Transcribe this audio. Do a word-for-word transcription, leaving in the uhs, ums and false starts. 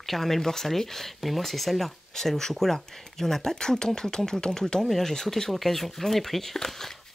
Caramel beurre salé, mais moi c'est celle-là, celle au chocolat. Il n'y en a pas tout le temps, tout le temps, tout le temps, tout le temps, mais là j'ai sauté sur l'occasion, j'en ai pris.